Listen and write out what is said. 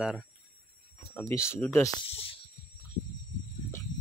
Habis ludes.